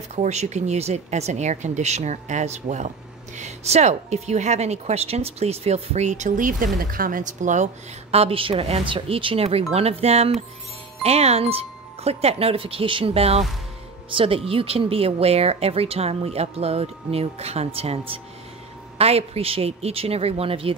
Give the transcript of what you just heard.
Of course, you can use it as an air conditioner as well. So if you have any questions, please feel free to leave them in the comments below. I'll be sure to answer each and every one of them. And click that notification bell so that you can be aware every time we upload new content. I appreciate each and every one of you.